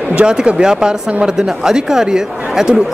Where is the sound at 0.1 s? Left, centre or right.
Right.